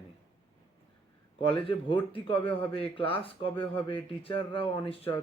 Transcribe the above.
কলেজে ভর্তি কবে হবে, ক্লাস কবে হবে, টিচাররাও অনিশ্চয়তা।